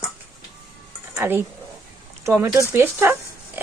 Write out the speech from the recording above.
আর এই টমেটোর পেস্টটা।